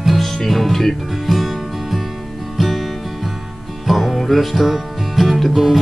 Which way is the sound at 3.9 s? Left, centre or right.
Centre.